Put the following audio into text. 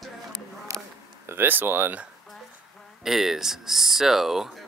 This one is so